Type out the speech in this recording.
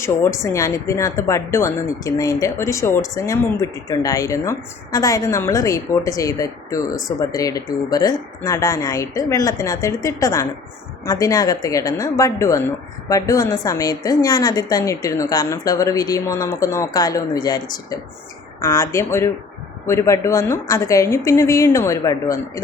Shorts ഞാൻ ഇതിനകത്ത് bud വന്ന് നിൽക്കുന്നതിന്റെ ഒരു ഷോർട്സ് ഞാൻ മുമ്പിട്ടിട്ടുണ്ടായിരുന്നു. അതായത് നമ്മൾ റീപോർട്ട് ചെയ്ത സുഭദ്രയുടെ ട്യൂബർ നടാനായിട്ട് വെള്ളത്തിനകത്ത് എടുത്തിട്ടതാണ്. അതിനകത്ത് കിടന്ന് ബഡ് വന്നു. ബഡ് വന്ന സമയത്ത് ഞാൻ അതിൽ തന്നെ ഇട്ടിരുന്നു. കാരണം ഫ്ലവർ വിരിയുമോ നമുക്ക് നോക്കാമല്ലോ എന്ന് വിചാരിച്ചിട്ട്. ആദ്യം ഒരു ബഡ് വന്നു, അത് കഴിഞ്ഞ് പിന്നെ വീണ്ടും ഒരു ബഡ് വന്നു.